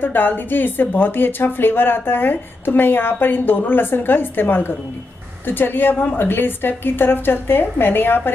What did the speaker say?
तो डाल दीजिए, इससे बहुत ही अच्छा फ्लेवर आता है। तो मैं यहाँ पर इन दोनों लहसुन का इस्तेमाल करूँगी। तो चलिए अब हम अगले स्टेप की तरफ चलते हैं। मैंने यहाँ पर